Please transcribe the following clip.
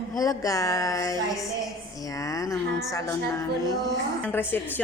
Hello guys. Ayan, ang salon namin. Ang reception.